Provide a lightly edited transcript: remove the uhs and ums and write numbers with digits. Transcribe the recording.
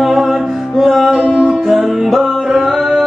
Lautan barat.